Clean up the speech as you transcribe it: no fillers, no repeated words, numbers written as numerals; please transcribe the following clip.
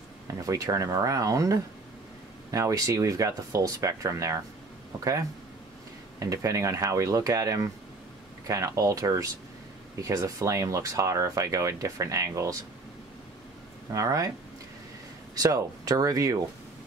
And if we turn him around, now we see we've got the full spectrum there. Okay? And depending on how we look at him, it kind of alters because the flame looks hotter if I go at different angles. Alright? So, to review.